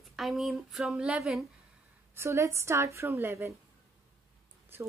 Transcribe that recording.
I mean from 11. So let's start from 11. So